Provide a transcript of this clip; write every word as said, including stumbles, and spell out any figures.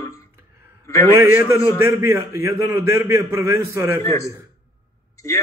Ovo je jedan od derbija, jedan od derbija prvenstva, rekao bih.